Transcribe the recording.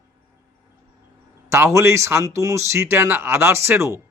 তাহলেই Shantanu seat and আদার্সেরও।